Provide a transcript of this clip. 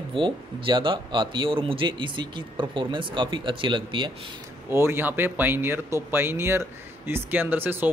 वो ज़्यादा आती है और मुझे इसी की परफॉर्मेंस काफ़ी अच्छी लगती है। और यहाँ पे पाइनियर, तो पाइनियर इसके अंदर से 100